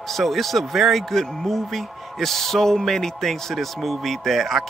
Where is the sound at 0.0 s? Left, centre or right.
Centre.